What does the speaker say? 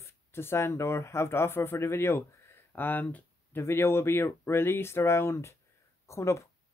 to send or have to offer for the video. And the video will be released around coming up.